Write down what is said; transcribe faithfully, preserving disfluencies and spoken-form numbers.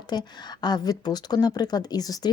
В відпустку, наприклад, і зустріти.